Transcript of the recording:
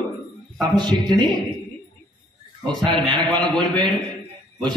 తపశ్శక్తిని ఒకసారి మేనక వలన కోల్పోయాడు.